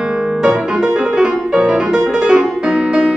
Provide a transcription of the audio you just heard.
(no speech)